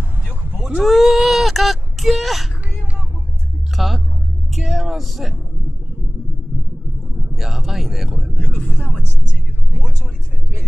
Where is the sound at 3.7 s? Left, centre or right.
Centre.